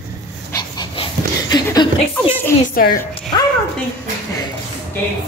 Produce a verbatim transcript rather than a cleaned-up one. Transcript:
Excuse me, sir. I don't think you can escape.